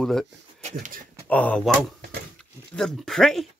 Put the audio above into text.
Oh wow, they're pretty.